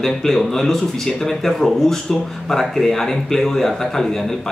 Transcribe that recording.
De empleo no es lo suficientemente robusto para crear empleo de alta calidad en el país.